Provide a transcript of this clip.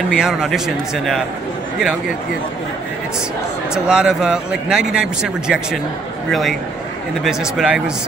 Me out on auditions, and you know, it's a lot of like 99% rejection, really, in the business. But I was